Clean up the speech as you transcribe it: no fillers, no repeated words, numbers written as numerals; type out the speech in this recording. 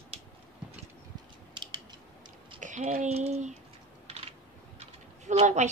Okay. I feel like my